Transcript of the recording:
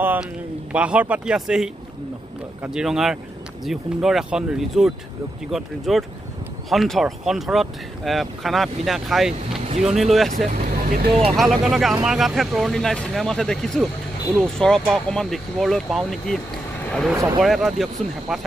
বাহৰ পাতি আছেহি। কাজিৰঙাৰ যি সুন্দৰ এখন ৰিজৰ্ট, ব্যক্তিগত ৰিজৰ্ট সন্থৰত খানা পিনা খাই জিৰণি লৈ আছে। কিন্তু অহাৰ লগে লগে আমাৰ গাতহে তৰণি নাই, চিনেমাতহে দেখিছোঁ, বোলো ওচৰৰ পৰা অকণমান দেখিবলৈ পাওঁ নেকি। আৰু চবৰে এটা দিয়কচোন হেঁপাহ।